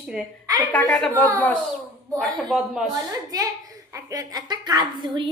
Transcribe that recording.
রে, তোর কাকা একটা বদমাস, একটা বদমাস। বলো যে একটা কাজ ধরিয়ে।